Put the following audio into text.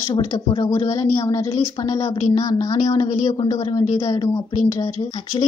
கஷ்டப்படுத்த போற, ஒருவேளை நீ அவனை ரிலீஸ் பண்ணலை அப்படின்னா நானே அவனை வெளியே கொண்டு வர வேண்டியதாயிடும் அப்படின்றாரு. ஆக்சுவலி.